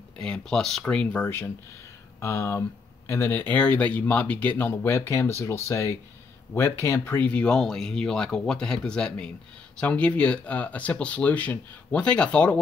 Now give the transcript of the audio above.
and plus screen version. And then an area that you might be getting on the webcam is it'll say webcam preview only, and you're like, well, what the heck does that mean? So I'm gonna give you a simple solution. One thing I thought it